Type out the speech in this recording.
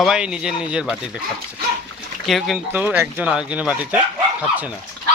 সবাই নিজের নিজের বাটিতে খাচ্ছে, কেউ কিন্তু একজন আরেকজনের বাটিতে খাচ্ছে না।